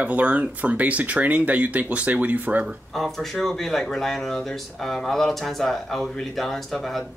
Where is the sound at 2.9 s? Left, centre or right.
Centre.